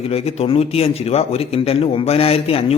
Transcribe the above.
കിലോയ്ക്ക് 95 രൂപ, ഒരു ക്വിന്റലിന് 9,500.